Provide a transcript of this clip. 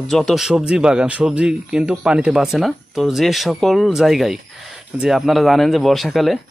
যত সবজি বাগান, সবজি কিন্তু পানিতে বাঁচে না। তো যে সকল জায়গায় যে আপনারা জানেন যে বর্ষাকালে।